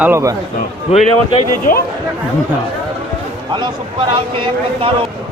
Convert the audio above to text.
હાલો ભાઈ. જોઈ લેવાનું કહી દેજો. હાલો, સુપર આવશે એક જ તારો.